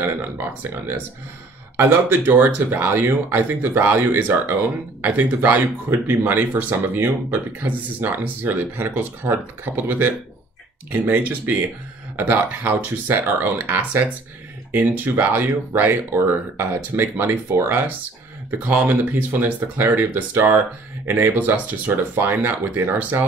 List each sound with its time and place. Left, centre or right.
0.0 s speech: right
5.0 s speech: right